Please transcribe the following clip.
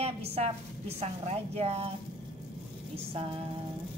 Bisa pisang raja, pisang.